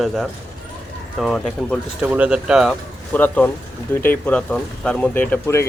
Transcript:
তো দেখেন ভোল্টেজ স্টেবিলাইজারটা পুরাতন, দুইটাই পুরাতন, তার মধ্যে এটা পুড়ে।